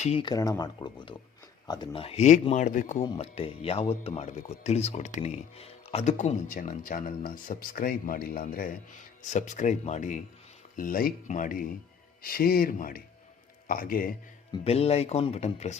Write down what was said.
ವಶೀಕರಣ ಮಾಡ್ಕೊಳ್ಬೋದು. ಅದನ್ನು ಹೇಗೆ ಮಾಡಬೇಕು ಮತ್ತು ಯಾವತ್ತು ಮಾಡಬೇಕು ತಿಳಿಸ್ಕೊಡ್ತೀನಿ. ಅದಕ್ಕೂ ಮುಂಚೆ ನನ್ನ ಚಾನಲ್ನ ಸಬ್ಸ್ಕ್ರೈಬ್ ಮಾಡಿಲ್ಲ ಅಂದರೆ ಸಬ್ಸ್ಕ್ರೈಬ್ ಮಾಡಿ, ಲೈಕ್ ಮಾಡಿ, ಶೇರ್ ಮಾಡಿ, ಹಾಗೆ bell icon button press.